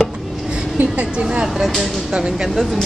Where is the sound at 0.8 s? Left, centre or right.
Right.